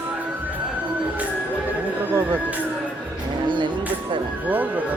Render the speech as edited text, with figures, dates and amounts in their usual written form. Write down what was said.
ಸೆಂಟ್ರಿಗೆ ಹೋಗ್ಬೇಕು. ಅಲ್ಲಿ ಎಲ್ಲಿ ಬಿಡ್ತಾರೆ? ಹೋಗ್ಬೇಕು.